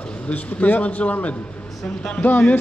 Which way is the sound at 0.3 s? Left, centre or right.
Left.